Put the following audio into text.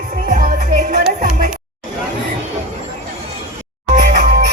मी स्टेजवरच थांबायचं.